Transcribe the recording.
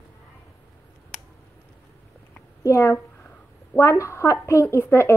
We have one hot pink Easter